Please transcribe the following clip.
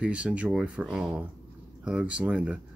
Peace and joy for all. Hugs, Linda.